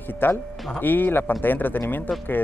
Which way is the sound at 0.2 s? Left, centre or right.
Left.